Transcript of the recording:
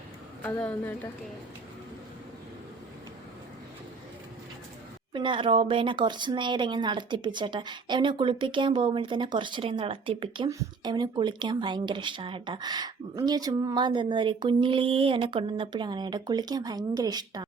അതാണ് കേട്ടോ. പിന്നെ റോബേനെ കുറച്ച് നേരം ഇങ്ങനെ നടത്തിപ്പിച്ചിട്ട്, അവനെ കുളിപ്പിക്കാൻ പോകുമ്പോൾ തന്നെ കുറച്ച് നേരം നടത്തിപ്പിക്കും. അവന് കുളിക്കാൻ ഭയങ്കര ഇഷ്ടമാണ് കേട്ടോ. ഇങ്ങനെ ചുമ്മാ നിന്നൊരു കുഞ്ഞിലേ അവനെ കൊണ്ടുവന്നപ്പോഴും അങ്ങനെ കേട്ടോ, കുളിക്കാൻ ഭയങ്കര ഇഷ്ടമാണ്.